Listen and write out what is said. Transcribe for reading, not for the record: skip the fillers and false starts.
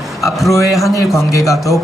앞으로의 한일 관계가 더욱